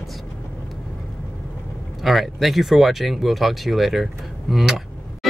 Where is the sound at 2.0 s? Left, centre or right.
Centre.